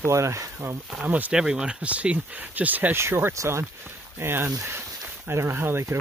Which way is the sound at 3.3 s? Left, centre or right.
Right.